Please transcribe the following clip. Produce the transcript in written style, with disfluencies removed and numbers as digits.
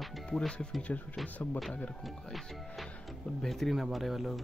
आपको पूरे इसके फीचर्स सब बता के रखूँगा गाइस। बहुत बेहतरीन हमारे वाला।